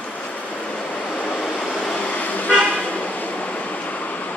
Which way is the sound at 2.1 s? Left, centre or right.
Left.